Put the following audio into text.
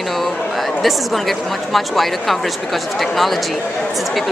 This is going to get much, much wider coverage because of technology, since people